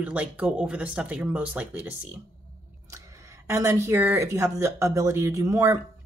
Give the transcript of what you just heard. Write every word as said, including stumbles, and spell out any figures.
To like go over the stuff that you're most likely to see. And then here, if you have the ability to do more,